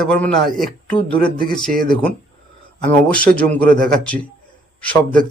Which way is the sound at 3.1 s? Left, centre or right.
Centre.